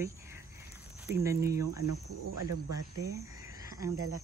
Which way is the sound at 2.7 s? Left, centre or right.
Centre.